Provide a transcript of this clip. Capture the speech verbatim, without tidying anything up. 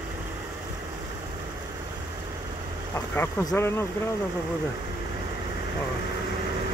A kako zelena zgrada da bude? Ovako.